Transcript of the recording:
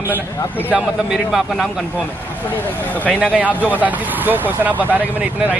Exam मतलब merit में आपका नाम कंफर्म है। तो कहीं ना कहीं आप जो बता, जो क्वेश्चन आप बता रहे हैं कि मैंने इतने राइट।